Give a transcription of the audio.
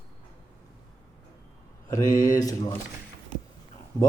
Hare Srinivasa.